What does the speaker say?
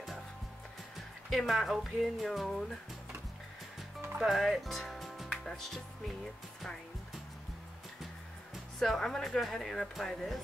Enough, in my opinion. But that's just me, it's fine. So I'm going to go ahead and apply this.